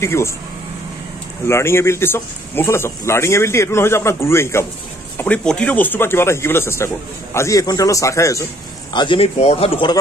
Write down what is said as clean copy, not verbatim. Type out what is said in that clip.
কি বস্তু? Learning ability চাওক, মোৰ ফালে চাওক। লাৰ্ণিং এবিলিটি এইটো নহয় যে আপোনাক গুৰুৱে শিকাব। আপুনি প্ৰতিটো বস্তুৰ পৰা কিবা এটা শিকিবলৈ চেষ্টা কৰক। আজি এইখন তেলত চাহ খাই আছোঁ। আজি আমি পৰঠা 200 টকা।